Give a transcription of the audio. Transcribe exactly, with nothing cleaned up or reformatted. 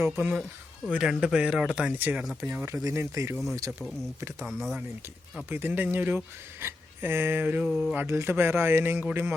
ഷോപ്പിൽ നിന്ന് ഒരു രണ്ട് പേർ അവിടെ തനിച്ച് കിടന്നപ്പോൾ ഞാൻ പറഞ്ഞു ഇതിനെ തരുമോയെന്ന് ചോദിച്ചപ്പോൾ മൂപ്പര് തന്നതാണ് എനിക്ക്. അപ്പോൾ ഇതിന്റെ ഇനിയൊരു ഒരു അഡൾട്ട് പെയറായതിനേയും കൂടി.